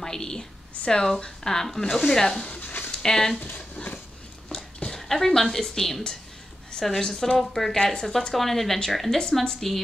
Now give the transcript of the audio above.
Mighty. So I'm gonna open it up, and every month is themed. So there's this little bird guy that says, let's go on an adventure. And this month's theme